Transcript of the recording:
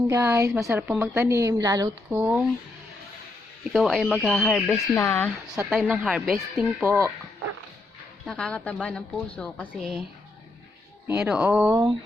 Guys, masarap po magtanim, lalo't kung ikaw ay magha-harvest na sa time ng harvesting po. Nakakataba ng puso kasi mayroong